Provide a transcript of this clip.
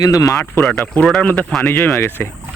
কিন্তু মাঠ পুরোটার মধ্যে পানি জমে গেছে।